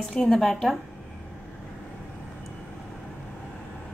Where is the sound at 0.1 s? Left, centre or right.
Centre.